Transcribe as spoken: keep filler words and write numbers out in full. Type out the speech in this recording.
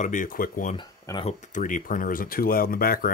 Ought to be a quick one, and I hope the three D printer isn't too loud in the background.